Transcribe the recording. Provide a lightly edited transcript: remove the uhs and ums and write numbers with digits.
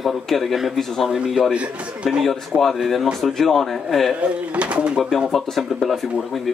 Parrucchiere, che a mio avviso sono le migliori squadre del nostro girone, e comunque abbiamo fatto sempre bella figura, quindi.